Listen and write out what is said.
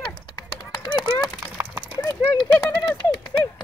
Come here, Kira. Come here, Kira. You can't. No, no, no, stay, stay.